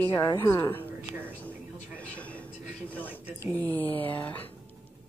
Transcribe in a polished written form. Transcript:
Hard, huh? Or a chair or something. He'll try to shake it to make you feel like dizzy. Yeah.